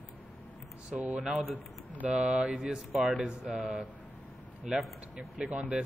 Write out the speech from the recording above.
So now the easiest part is left. You click on this.